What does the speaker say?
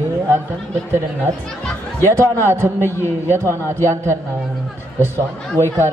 አንተም ብትል እናት የቷ ናት እምዬ የቷ ናት ያንተ እናት? እሷን ወይ?